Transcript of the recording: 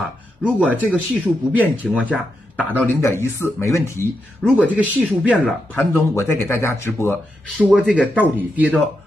如果这个系数不变情况下，打到0.14没问题。如果这个系数变了，盘中我再给大家直播说这个到底跌到。